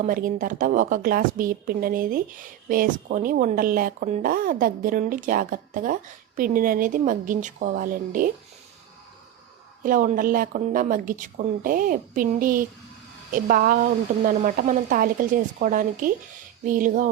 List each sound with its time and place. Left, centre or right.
0.0 s a woman's voice: right
9.8 s a woman's voice: right